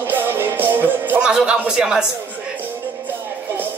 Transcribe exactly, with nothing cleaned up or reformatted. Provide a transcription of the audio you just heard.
Loh, kok masuk kampus ya, Mas?